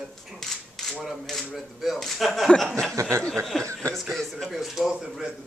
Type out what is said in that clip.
One of them hadn't read the bill. In this case, it appears both have read the